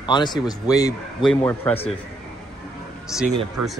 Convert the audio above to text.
Honestly, it was way, way more impressive seeing it in person.